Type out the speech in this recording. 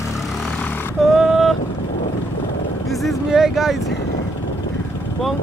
This is me है guys.